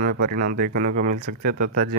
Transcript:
में परिणाम देखने को मिल सकते हैं तथा।